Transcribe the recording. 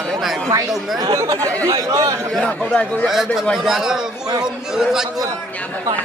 Cái này đông đấy. Không đây, cô nhận định hoành tráng. Vui hôm như danh luôn.